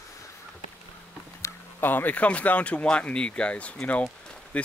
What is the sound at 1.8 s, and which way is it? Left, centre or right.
Speech, left.